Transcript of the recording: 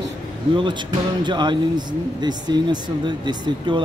Bu yola çıkmadan önce ailenizin desteği nasıldı? Destekliyorlar.